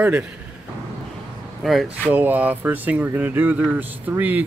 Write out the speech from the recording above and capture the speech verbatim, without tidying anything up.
Started. All right, so uh, first thing we're gonna do, there's three.